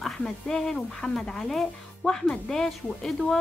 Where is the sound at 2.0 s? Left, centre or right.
Centre.